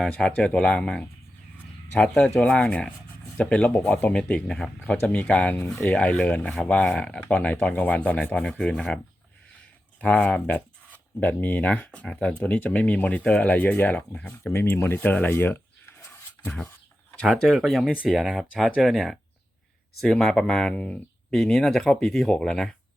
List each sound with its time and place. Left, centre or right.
0.3 s speech: centre
4.9 s speech: left
10.0 s speech: left
14.4 s speech: left
14.9 s speech: left
16.0 s a sound: left
17.2 s speech: centre
20.7 s speech: left
21.3 s speech: centre